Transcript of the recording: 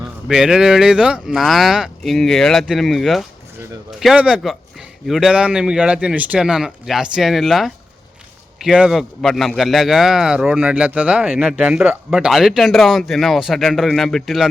ಬೇರೆ ಹೇಳಿದ್ದು ನಾ ಹಿಂಗೆ ಹೇಳತ್ತೀನಿ, ನಿಮ್ಗೆ ಕೇಳಬೇಕು. ವಿಡಿಯೋದಾಗ ನಿಮ್ಗೆ ಹೇಳತ್ತೀನಿ ಇಷ್ಟೇ, ನಾನು ಜಾಸ್ತಿ ಏನಿಲ್ಲ, ಕೇಳಬೇಕು. ಬಟ್ ನಮ್ಮ ಗಲ್ಯಾಗ ರೋಡ್ ನಡ್ಲತ್ತದ, ಇನ್ನೂ ಟೆಂಡ್ರ್, ಬಟ್ ಅಲ್ಲಿ ಟೆಂಡ್ರ್ ಅವಂತ, ಇನ್ನೂ ಹೊಸ ಟೆಂಡ್ರ್ ಇನ್ನೂ ಬಿಟ್ಟಿಲ್ಲ.